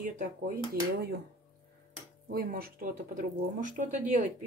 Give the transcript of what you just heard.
Такое делаю. Вы, может, кто-то по-другому что-то делать.